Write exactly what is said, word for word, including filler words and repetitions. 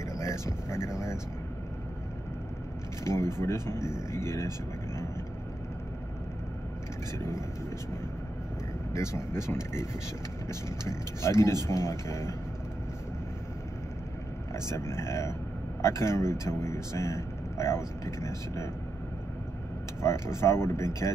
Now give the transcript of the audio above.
The last one. I get the last one. The one before this one? Yeah. You get that shit like a nine. You said it was like the best one. This one, this one an eight for sure. This one clean. I get this one like a, a seven and a half. I couldn't really tell what you were saying. Like I wasn't picking that shit up. If I if I would have been catching.